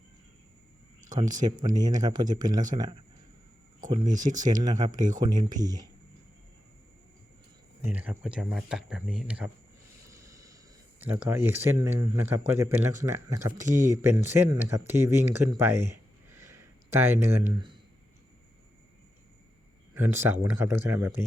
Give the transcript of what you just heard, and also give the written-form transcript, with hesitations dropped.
คอนเซปต์วันนี้นะครับก็จะเป็นลักษณะ คนมี sixth sense นะครับ หรือคนเห็นผี นี่นะครับก็จะมาตัดแบบนี้นะครับ แล้วก็อีกเส้นหนึ่งนะครับก็จะเป็นลักษณะนะครับที่เป็นเส้นนะครับที่วิ่งขึ้นไป ใต้เนินเสานะครับ ลักษณะแบบนี้